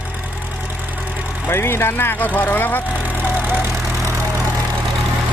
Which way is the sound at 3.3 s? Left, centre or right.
Right.